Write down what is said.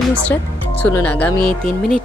নুসরাত। চলুন আগামী এই 3 মিনিট।